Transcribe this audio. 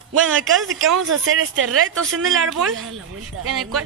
Bueno, el caso es que vamos a hacer retos en el árbol, en el cual...